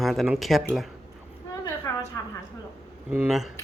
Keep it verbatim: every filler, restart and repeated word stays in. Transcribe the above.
หาแต่น้องแคทล่ะ ไม่มีใครมาถามหาเธอหรอก นะ